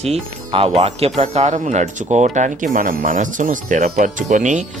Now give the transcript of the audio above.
ఆ వాక్య ప్రకారం నడుచుకోవటానికి మన మనస్సును స్థిరపరచుకొని.